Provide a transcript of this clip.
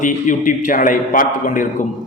YouTube சேனலை பார்த்து கொண்டிருக்கும்.